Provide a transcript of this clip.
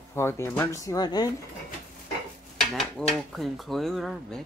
Plug the emergency light in, and that will conclude our video.